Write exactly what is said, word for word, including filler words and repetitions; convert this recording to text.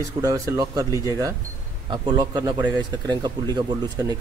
Screw driver से lock कर लीजिएगा, आपको लॉक करना पड़ेगा इसका क्रैंक का पुल्ली का बोल्ट लूज करने के।